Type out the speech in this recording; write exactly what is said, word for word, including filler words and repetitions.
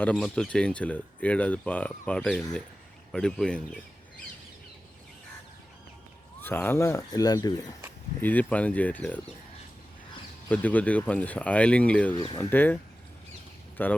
మరమ్మతు చేయించలేదు. ఏడాది పా పాటయింది, పడిపోయింది. చాలా ఇలాంటివి. ఇది పని చేయట్లేదు, కొద్ది కొద్దిగా పనిచేస్తుంది. ఆయిలింగ్ లేదు అంటే. తర్వాత.